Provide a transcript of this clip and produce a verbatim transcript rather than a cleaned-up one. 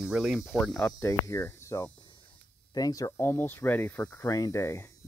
Really important update here. So things are almost ready for Crane Day.